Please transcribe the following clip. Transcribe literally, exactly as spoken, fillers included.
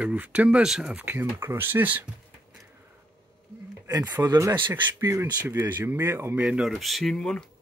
Roof timbers, I've came across this. And for the less experienced surveyors, you may or may not have seen one.